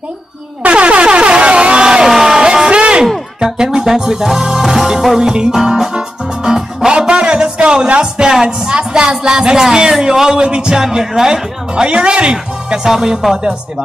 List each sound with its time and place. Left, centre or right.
0.6 s air horn: right
2.1 s a sound: centre
3.3 s music: centre